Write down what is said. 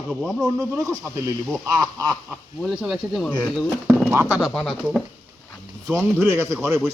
খাবো, আমরা অন্য জনকে সাথে নিয়ে নিবো। বললে সব একসাথে মরবো কাকু। মাথাটা বানাতো, জং ধরে গেছে ঘরে বসে।